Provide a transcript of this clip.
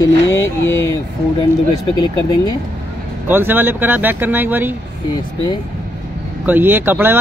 के लिए ये food and beverage पे क्लिक कर देंगे। कौन से वाले पे करा, बैक करना एक बारी। ये इस पे। ये कपड़े।